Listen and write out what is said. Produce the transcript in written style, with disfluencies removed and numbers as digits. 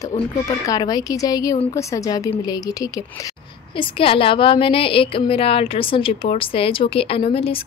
तो उनके ऊपर कार्रवाई की जाएगी, उनको सज़ा भी मिलेगी, ठीक है। इसके अलावा मैंने एक मेरा अल्ट्रासाउंड रिपोर्ट्स है जो कि एनोमलीज।